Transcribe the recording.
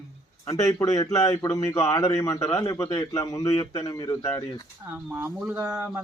అంటే ఇప్పుడు ఎట్లా, ఇప్పుడు మీకు ఆర్డర్ ఏమంటారా లేకపోతే ఎట్లా ముందు చెప్తేనే మీరు తయారు చేస్తారు? మామూలుగా.